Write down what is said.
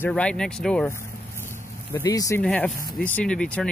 They're right next door. But these seem to be turning.